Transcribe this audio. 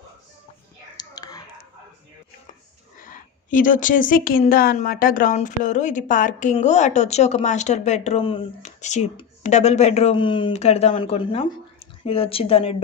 ఇది వచ్చేసి కింద అన్నమాట, గ్రౌండ్ ఫ్లోర్. ఇది పార్కింగ్. అటు వచ్చి ఒక master bedroom, double bedroom కడదాం అనుకుంటున్నాం. ఇది వచ్చి దాని.